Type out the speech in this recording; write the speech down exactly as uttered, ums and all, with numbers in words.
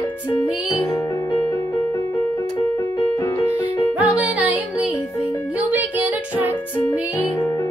Me. Right when I am leaving, you begin attracting me.